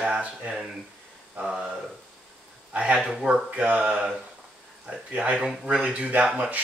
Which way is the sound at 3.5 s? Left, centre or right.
Right.